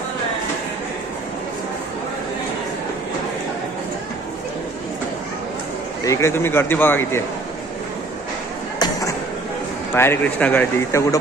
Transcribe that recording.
तर इकडे तुम्ही गर्दी बघा किती आहे बाहेर, कृष्णा गर्दी इथं कुठं.